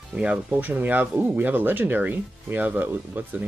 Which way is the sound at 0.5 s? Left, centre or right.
Right.